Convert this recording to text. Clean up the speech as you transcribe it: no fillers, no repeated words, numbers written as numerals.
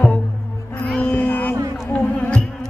มีคุณ